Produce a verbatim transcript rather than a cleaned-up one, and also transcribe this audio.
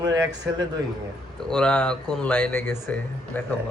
এক ছেলে দুই মেয়ে। তো ওরা কোন লাইনে গেছে লেখাপড়া?